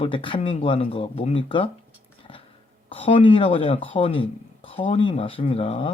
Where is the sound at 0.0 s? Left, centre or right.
Left.